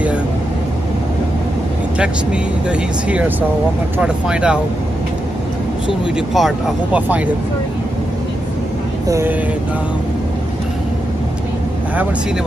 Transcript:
He texted me that he's here, so I'm going to try to find out. Soon we depart. I hope I find him. And I haven't seen him.